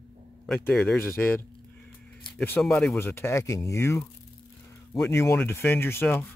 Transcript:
Right there, there's his head. If somebody was attacking you, wouldn't you want to defend yourself?